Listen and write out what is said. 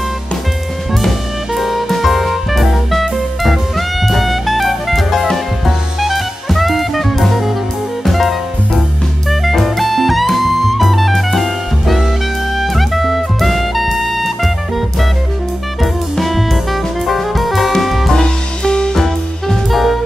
(no speech)